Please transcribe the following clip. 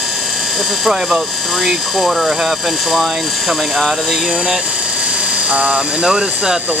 This is probably about 3/4 or half inch lines coming out of the unit. And notice that the